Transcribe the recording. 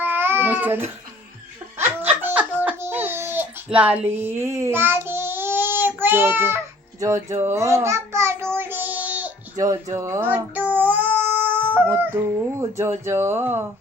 ಮುಚ್ಚೋದು. ಲಾಲಿ, ಜೋ ಜೋ ಜೋ ಜೋ ಜೋ ಜೋ, ಮುದ್ದು, ಜೋ ಜೋ.